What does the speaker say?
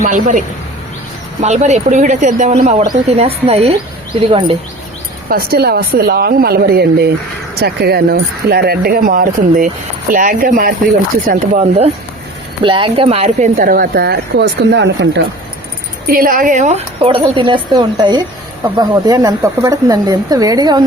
Mulberry ఎప్పుడు video తీద్దామని మా ఉడతలు తినేస్తున్నాయి. ఇదిగోండి, ఫస్ట్ ఇలా వస్తుంది లాంగ్ మల్బరీ అండి, చక్కగాను ఇలా రెడ్గా మారుతుంది, బ్లాక్గా మారుతుంది. ఇదిగోండి చూసి ఎంత బాగుందో. బ్లాక్గా మారిపోయిన తర్వాత కోసుకుందాం అనుకుంటాం, ఇలాగేమో ఉడతలు తినేస్తూ ఉంటాయి. అబ్బా, ఉదయాన్నే ఎంత తొక్క పెడుతుందండి, ఎంత వేడిగా ఉంది.